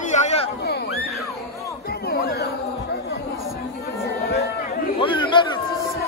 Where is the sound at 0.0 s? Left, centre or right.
Left.